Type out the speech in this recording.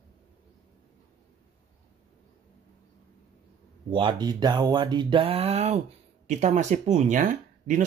Wadidaw, wadidaw. Kita masih punya.